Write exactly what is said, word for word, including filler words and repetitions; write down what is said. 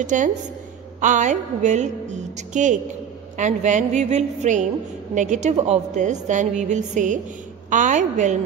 Tense, I will eat cake. And when we will frame negative of this, then we will say I will.